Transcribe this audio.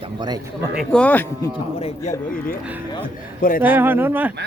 จำบ่ได้จำบ่ได้ โอ้ย จำบ่ได้เกี่ยวเบอร์อีหลีบ่ได้ ได้หอยนุนมา